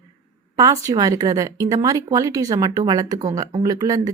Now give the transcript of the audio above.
பாசிட்டிவாக இருக்கிறது, இந்த மாதிரி குவாலிட்டிஸை மட்டும் வளர்த்துக்கோங்க. உங்களுக்குள்ள இந்த